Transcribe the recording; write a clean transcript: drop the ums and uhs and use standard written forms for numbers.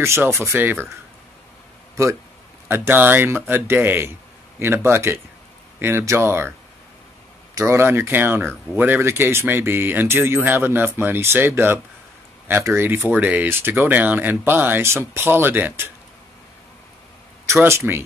Yourself a favor. Put a dime a day in a bucket, in a jar. Throw it on your counter, whatever the case may be, until you have enough money saved up after 84 days to go down and buy some Polident. Trust me,